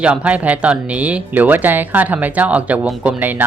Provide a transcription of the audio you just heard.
ยอมพ่ายแพ้ตอนนี้ หรือว่าจะให้ข้าทำให้เจ้าออกจากวงกลมใน